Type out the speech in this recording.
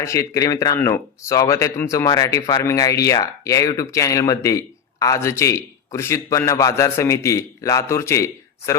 शेतकरी मित्रांनो, स्वागत आहे तुमचं मराठी फार्मिंग आयडिया या यूट्यूब चॅनेलमध्ये. आजचे कृषी उत्पन्न बाजार समिती लातूरचे सर्व.